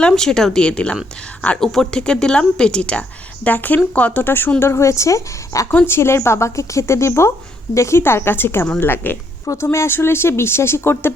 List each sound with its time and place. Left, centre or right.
0.0 s speech: centre
3.4 s speech: left
4.2 s speech: left
4.6 s a woman's voice: left
5.9 s a woman's voice: left